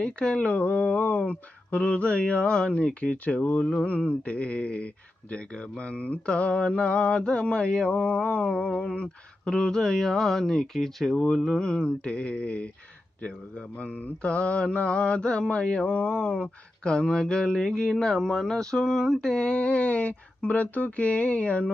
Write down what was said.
కలో హృదయానికి చెవులుంటే జగమంతా నాదమయం. హృదయానికి చెవులుంటే జగమంతా నాదమయం. కనగలిగిన మనసుంటే బ్రతుకే అను.